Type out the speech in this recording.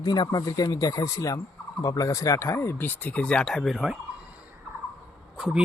একদিন আপনাদেরকে আমি দেখাইছিলাম বাবলা গাছের আঠা, এই বীজ থেকে যে আঠা বের হয়, খুবই।